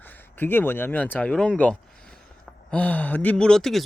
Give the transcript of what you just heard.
그게 뭐냐면, 자, 요런 거. 아, 니 물 어떻게